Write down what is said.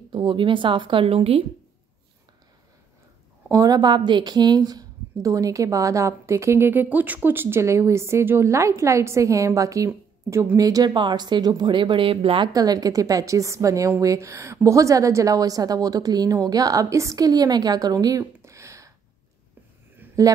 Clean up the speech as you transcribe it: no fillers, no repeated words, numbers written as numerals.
तो वो भी मैं साफ़ कर लूँगी। और अब आप देखें, धोने के बाद आप देखेंगे कि कुछ कुछ जले हुए हिस्से जो लाइट लाइट से हैं, बाकी जो मेजर पार्ट्स थे, जो बड़े बड़े ब्लैक कलर के थे पैचेस बने हुए, बहुत ज़्यादा जला हुआ हिस्सा था, वो तो क्लीन हो गया। अब इसके लिए मैं क्या करूँगी,